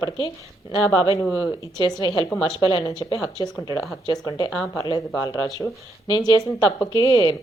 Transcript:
బాబాయ్ నువ్వు చేసిన హెల్ప్ మర్చిపోలేనని చెప్పి హక్ చేసుకుంటాడు. హక్ చేసుకుంటే పర్లేదు బాలరాజు, నేను చేసిన తప్పుకి.